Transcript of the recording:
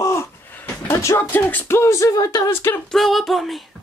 I dropped an explosive. I thought it was going to blow up on me.